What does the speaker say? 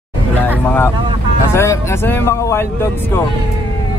Wala yung mga... Nasa yung mga wild dogs ko?